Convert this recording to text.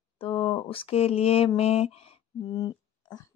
तो उसके लिए मैं।